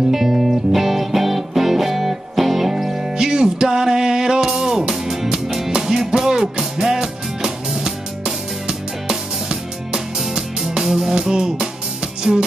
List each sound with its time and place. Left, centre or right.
0.1 s music: centre